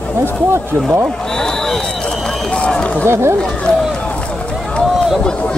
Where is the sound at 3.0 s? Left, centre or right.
Right.